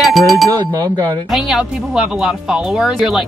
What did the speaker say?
Very good, Mom got it. Hanging out with people who have a lot of followers, you're like